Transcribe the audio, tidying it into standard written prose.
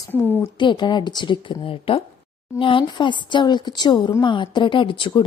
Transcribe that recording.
Smoothie ആയിട്ടാണ് അടിച്ചെടുക്കുന്നത് കേട്ടോ. ഞാൻ ഫസ്റ്റ് അവൾക്ക് ചോറ് മാത്രമായിട്ട് അടിച്ചു കൊടുത്തു.